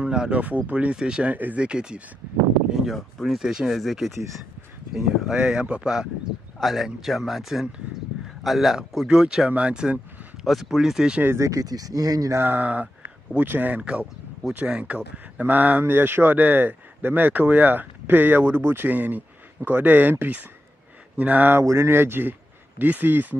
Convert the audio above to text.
Na adɔfo polling station executives, inyo polling station executives, inyo ɔyɛ yɛn papa Alan Kyerematen, Ala Kojo Kyerematen, ɔsi polling station executives ihe nyinaa wobotua yɛn kaw, wobotua yɛn kaw. Na maa yɛ sure dɛ dɛm ɛkaw yi a pay a wɔde botua yɛn ni, nka ɔdɛ MPs nyinaa wɔn ani agye, DCs.